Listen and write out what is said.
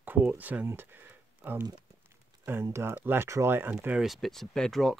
Quartz and laterite and various bits of bedrock.